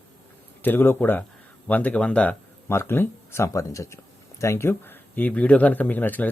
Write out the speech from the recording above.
తెలుగులో కూడా 100కి 100 మార్కుల్ని సంపాదించవచ్చు. Thank you. ఈ వీడియో కనుక మీకు నచ్చినట్లయితే.